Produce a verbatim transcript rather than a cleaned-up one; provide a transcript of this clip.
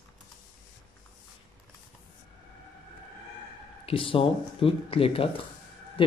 Qui sont toutes les quatre.